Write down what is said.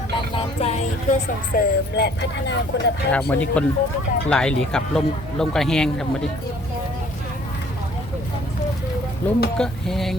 บันดาลใจเพื่อส่งเสริมและพัฒนาคุณภาพ ครับวันนี้คน หลายหลีครับลมก็แห้งครับวันนี้ ลมก็แห้ง